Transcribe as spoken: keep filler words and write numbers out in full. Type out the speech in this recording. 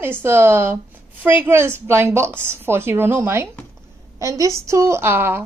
It's a fragrance blind box for Hirono Mine, and these two are.